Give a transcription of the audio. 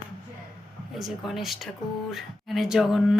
এই যে গণেশ ঠাকুর, এখানে জগন্নাথ।